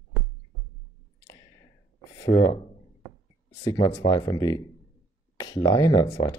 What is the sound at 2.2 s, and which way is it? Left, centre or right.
Speech, centre.